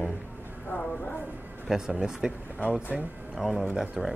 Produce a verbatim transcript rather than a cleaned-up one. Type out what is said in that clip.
Pessimistic, I would say. I don't know if that's the right